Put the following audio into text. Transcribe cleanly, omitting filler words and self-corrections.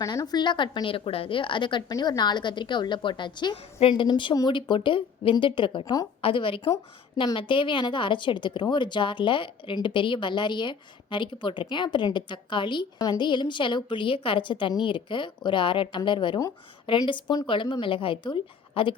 பண்ணணும். ஃபுல்லாக கட் பண்ணிடக்கூடாது. அதை கட் பண்ணி ஒரு 4 கத்திரிக்காய் உள்ளே போட்டாச்சு. 2 நிமிஷம் மூடி போட்டு வெந்துட்டுருக்கட்டும். அது வரைக்கும் நம்ம தேவையானதை அரைச்சி எடுத்துக்கிறோம். ஒரு ஜாரில் 2 பெரிய பல்லாரியை நறுக்கி போட்டிருக்கேன். அப்புறம் 2 தக்காளி, வந்து எலுமிச்சை அளவு புளியை கரைச்ச தண்ணி இருக்குது, ஒரு 1/2 டம்ளர் வரும். 2 ஸ்பூன் குழம்பு மிளகாய்த்தூள், அதுக்கு.